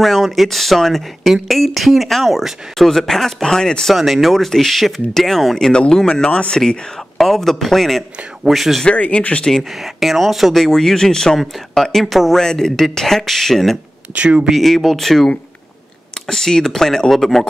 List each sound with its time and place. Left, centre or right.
0.0 s speech: centre
3.9 s speech: centre
5.7 s speech: centre
8.8 s speech: left
9.6 s speech: centre
12.4 s speech: centre
14.1 s speech: right
14.5 s speech: centre